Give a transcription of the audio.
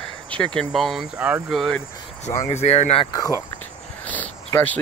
Chicken bones are good as long as they are not cooked. Especially